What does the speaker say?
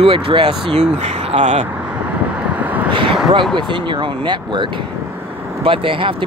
Address, you route within your own network, but they have to